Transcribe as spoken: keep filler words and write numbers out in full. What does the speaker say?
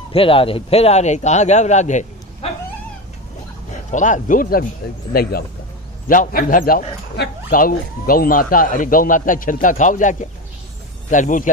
फिर आ रही, फिर आ रही, कहाँ गए राधे? थोड़ा दूर तक नहीं जाओ, जाओ उधर जाओ। काऊ गौ माता, अरे गौ माता छिलका खाओ जाके, तरबूज का।